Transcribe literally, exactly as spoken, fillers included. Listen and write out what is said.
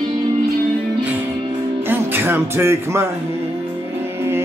And come take my hand.